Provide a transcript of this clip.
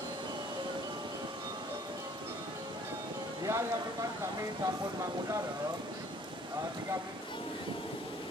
Ya, riantukan sami sampun mangudara, 3 menit.